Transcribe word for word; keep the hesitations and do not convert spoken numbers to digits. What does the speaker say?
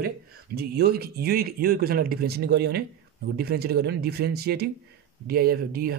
यो यो यो इक्वेसनलाई differentiate गऱ्यो भने, differentiate गऱ्यो भने, डिफ्रेन्सिएटिङ डिआइएफ डी।